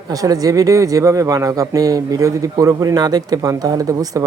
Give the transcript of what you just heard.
আসলে যে ভিডিও যেভাবে বানাক, আপনি ভিডিও যদি পুরোপুরি না দেখতে পান তাহলে তো বুঝতে।